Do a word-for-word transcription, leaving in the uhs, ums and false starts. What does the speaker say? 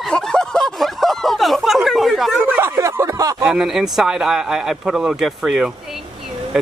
What the fuck are you doing? I don't know. And then inside, I, I, I put a little gift for you. Thank you.